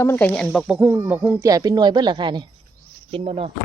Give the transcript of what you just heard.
มันก็อันบักหุ่งเตี้ยเป็นหน่วยเบิดล่ะค่ะนี่ เห็นบ่เนาะ